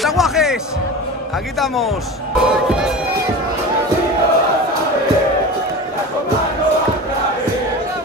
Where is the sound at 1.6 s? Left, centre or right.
Centre.